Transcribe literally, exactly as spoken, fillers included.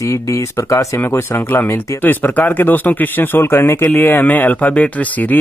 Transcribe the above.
D, इस प्रकार से हमें कोई श्रृंखला मिलती है। तो इस प्रकार के दोस्तों क्वेश्चन सोल्व करने के लिए हमें अल्फाबेट सीरीज।